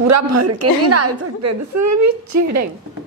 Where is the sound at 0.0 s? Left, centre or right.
Right.